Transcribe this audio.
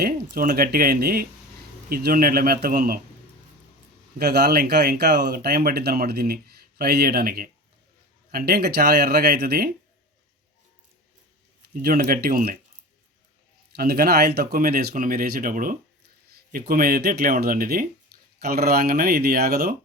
చూడండి గట్టిగా అయింది. ఇది చూడండి ఎట్లా మెత్తగా ఉందో. ఇంకా గాల్లో ఇంకా ఇంకా టైం పట్టిద్ది అనమాట దీన్ని ఫ్రై చేయడానికి. అంటే ఇంకా చాలా ఎర్రగా అవుతుంది. ఇది చూడండి గట్టిగా ఉంది. అందుకని ఆయిల్ తక్కువ మీద వేసుకోండి మీరు వేసేటప్పుడు. ఎక్కువ మీద అయితే ఇట్లే ఉంటుందండి. ఇది కలర్ రాగానే ఇది ఆగదు.